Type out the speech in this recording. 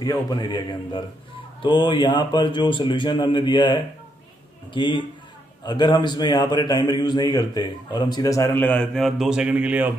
है open area के अंदर। तो यहाँ पर जो सोल्यूशन हमने दिया है कि अगर हम इसमें यहाँ पर टाइमर यूज़ नहीं करते और हम सीधा सायरन लगा देते हैं और 2 सेकंड के लिए।